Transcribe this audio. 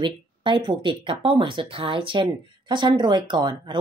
วิตไปผูกติดกับเป้าหมายสุดท้าย เช่น ถ้าฉันรวยก่อน